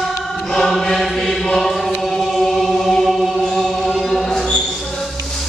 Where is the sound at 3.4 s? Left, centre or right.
Centre.